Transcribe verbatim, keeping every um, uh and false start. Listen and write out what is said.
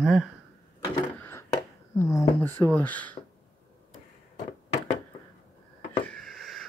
Lambası var.